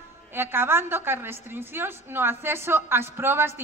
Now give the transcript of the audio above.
E acabando cas restricións no acceso ás probas.